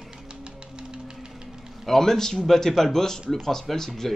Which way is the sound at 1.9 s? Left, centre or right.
Centre.